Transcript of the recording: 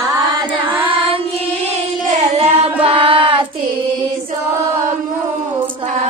रंगी लेल बाती सो मुख।